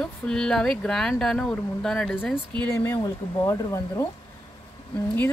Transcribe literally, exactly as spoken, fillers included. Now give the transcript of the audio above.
ஃபுல்லாகவே கிராண்டான ஒரு முந்தான டிசைன்ஸ். கீழேயுமே உங்களுக்கு பார்டர் வந்துடும். இது.